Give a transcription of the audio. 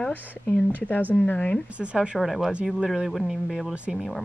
House in 2009. This is how short I was. You literally wouldn't even be able to see me where